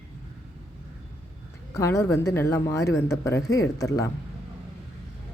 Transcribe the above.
Colour வந்து நல்லா மாறி வந்த பிறகு எடுத்துடலாம்.